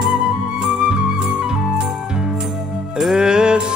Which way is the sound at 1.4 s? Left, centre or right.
Right.